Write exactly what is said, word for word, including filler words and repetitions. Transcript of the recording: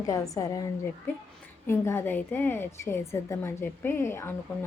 ఇంకా సరే అని చెప్పి ఇంకా అదైతే చేసేద్దామని చెప్పి అనుకున్నాను.